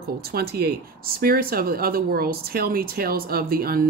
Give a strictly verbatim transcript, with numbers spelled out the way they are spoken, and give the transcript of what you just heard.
twenty-eight. Spirits of the other worlds tell me tales of the unknown.